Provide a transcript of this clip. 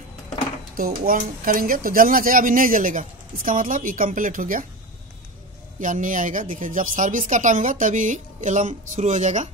तो ऑन करेंगे तो जलना चाहिए, अभी नहीं जलेगा, इसका मतलब ये कंप्लीट हो गया या नहीं आएगा। देखिए जब सर्विस का टाइम होगा तभी अलार्म शुरू हो जाएगा।